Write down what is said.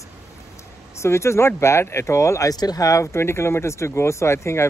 So which was not bad at all. I still have 20 kilometers to go, so I think I